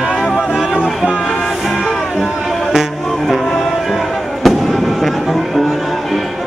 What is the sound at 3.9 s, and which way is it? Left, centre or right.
Fireworks, centre.